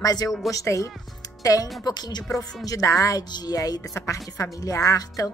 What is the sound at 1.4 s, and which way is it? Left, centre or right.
Speech, left.